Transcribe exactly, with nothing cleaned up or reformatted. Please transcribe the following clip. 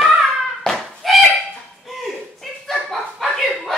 She took my fucking money.